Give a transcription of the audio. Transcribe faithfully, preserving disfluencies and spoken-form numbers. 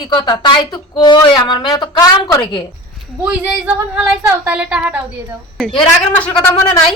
কথা তাই তো কই, আমার মেয়ে তো কাম করে কে। বুঝেই যখন হালাইছাও তাহলে টাকাটাও দিয়ে দাও। এর আগের মাসের কথা মনে নাই?